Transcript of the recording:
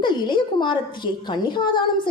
உங்கள் இளைய குமாரத்தியை கன்னிகாதானம்.